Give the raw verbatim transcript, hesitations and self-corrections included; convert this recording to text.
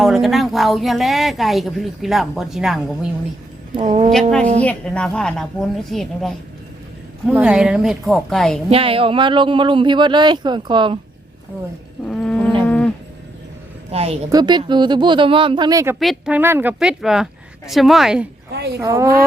แล้วก็นั่งเผาอยู่นั่นแหละไก่กับพิลึกพิล่ำบอนที่นั่งก็มีอยู่นี่ โอ้ จักหน้าที่เฮ็ดเลยนาผ้านาพุนที่เฮ็ดอะไร เมื่อยแล้วน้ำเฮ็ดขอกไก่ก็ ใหญ่ออกมาลงมาลุมพี่เบิดเลยเครื่องคอง เอ้ย อืม ไก่กับ คือปิดตูตะบูตะมอมทั้งนี้ก็ปิดทั้งนั้นก็ปิดว่ะชะม้อย ไก่ โอ้ เขามา